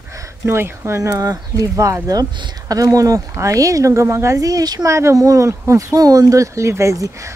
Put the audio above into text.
Noi în livadă. Avem unul aici, lângă magazin, și mai avem unul în fundul livezii.